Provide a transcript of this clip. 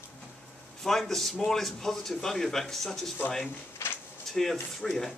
Find the smallest positive value of x satisfying t of 3x.